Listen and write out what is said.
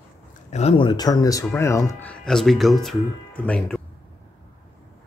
And I'm going to turn this around as we go through the main door.